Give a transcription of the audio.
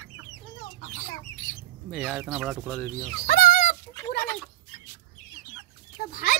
बे यार इतना बड़ा टुकड़ा दे दिया। पूरा नहीं तो भाई।